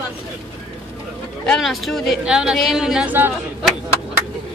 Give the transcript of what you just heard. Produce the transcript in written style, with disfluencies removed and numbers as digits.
Evo nas ljudi, Evo nas ljudi nazad.